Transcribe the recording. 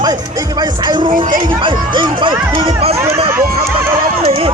ไปตีกันไปสายรุ้งตีกันไปตีกันไปตีกันไปแม่บัวคำตะกะล้อมหนี